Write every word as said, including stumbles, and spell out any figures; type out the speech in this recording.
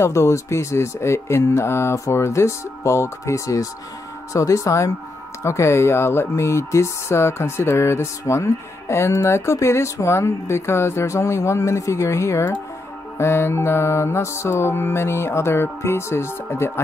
Of those pieces in uh, for this bulk pieces. So this time, okay, uh, let me disconsider uh, this one, and uh, could be this one because there's only one minifigure here and uh, not so many other pieces that I